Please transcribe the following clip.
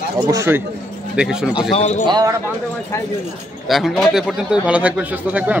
অবশ্যই দেখে শুনে বুঝে কিনবেন। তো এখনকার মতো এ পর্যন্তই। ভালো থাকবেন, সুস্থ থাকবেন।